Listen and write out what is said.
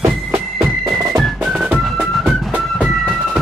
(no speech)